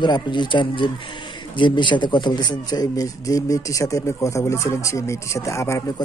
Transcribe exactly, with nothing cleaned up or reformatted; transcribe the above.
আপনি যদি চান যে যে মেয়ের সাথে কথা বলতেছেন, যে মেয়েটির সাথে আপনি কথা বলেছিলেন সেই মেয়েটির সাথে আবার আপনি।